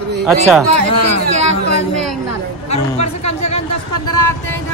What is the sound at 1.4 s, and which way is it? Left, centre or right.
Speech, right.